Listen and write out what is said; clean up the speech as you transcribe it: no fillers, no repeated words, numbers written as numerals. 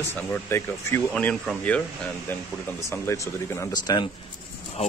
I'm going to take a few onion from here and then put it on the sunlight so that you can understand how